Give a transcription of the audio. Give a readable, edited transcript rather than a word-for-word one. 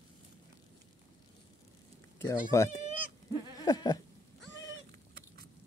क्या बात है।